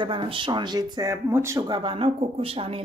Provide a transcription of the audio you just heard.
دابا أنا شونجيت موتشو غابانا وكوكو شانيل.